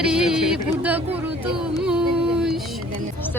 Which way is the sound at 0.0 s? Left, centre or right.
Centre.